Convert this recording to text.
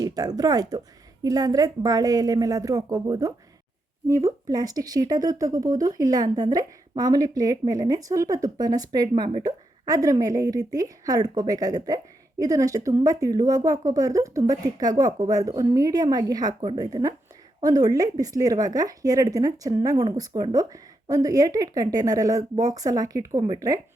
Sheet ಆದರೂ ಆಯಿತು, ಇಲ್ಲಾಂದರೆ ಬಾಳೆ ಎಲೆ ಮೇಲಾದರೂ ಹಾಕ್ಕೋಬೋದು. ನೀವು ಪ್ಲಾಸ್ಟಿಕ್ ಶೀಟಾದರೂ ತೊಗೋಬೋದು, ಇಲ್ಲ ಅಂತಂದರೆ ಮಾಮೂಲಿ ಪ್ಲೇಟ್ ಮೇಲೇ ಸ್ವಲ್ಪ ತುಪ್ಪನ ಸ್ಪ್ರೆಡ್ ಮಾಡಿಬಿಟ್ಟು ಅದರ ಮೇಲೆ ಈ ರೀತಿ ಹರಡ್ಕೋಬೇಕಾಗತ್ತೆ. ಇದನ್ನಷ್ಟೇ ತುಂಬ ತೆಳುವಾಗೂ ಹಾಕ್ಕೋಬಾರ್ದು, ತುಂಬ ತಿಕ್ಕಾಗೂ ಹಾಕ್ಕೋಬಾರ್ದು. ಒಂದು ಮೀಡಿಯಮ್ ಆಗಿ ಹಾಕ್ಕೊಂಡು ಇದನ್ನು ಒಂದು ಒಳ್ಳೆ ಬಿಸಿಲಿರುವಾಗ 2 ದಿನ ಚೆನ್ನಾಗಿ ಒಣಗಿಸ್ಕೊಂಡು ಒಂದು ಏರ್ಟೈಟ್ ಕಂಟೈನರೆಲ್ಲ ಬಾಕ್ಸಲ್ಲಿ ಹಾಕಿ ಇಟ್ಕೊಂಡ್ಬಿಟ್ರೆ.